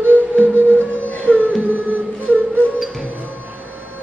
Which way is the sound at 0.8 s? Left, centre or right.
Left.